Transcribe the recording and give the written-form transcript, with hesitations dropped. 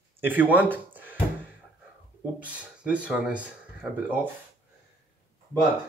If you want, oops, this one is a bit off, but